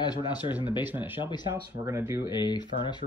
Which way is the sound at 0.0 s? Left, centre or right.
Centre.